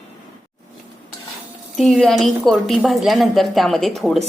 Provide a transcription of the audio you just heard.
तीळ आणि कोरटी भाजल्यानंतर त्यामध्ये थोडंसं